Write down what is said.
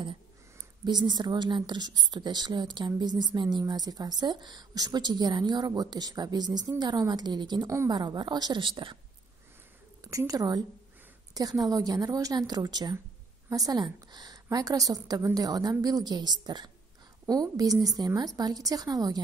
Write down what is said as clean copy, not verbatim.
Biznesni rivojlantirish ustida ishlayotgan biznesmenning vazifasi ushbu chegarani yorib o'tish va biznesning daromadliligini 10 barobar oshirishdir. Uchinchi rol: texnologiyani rivojlantiruvchi. Masalan, Microsoftda bunday odam Bill Geytsdir. U biznesni emas, balki texnologiyani.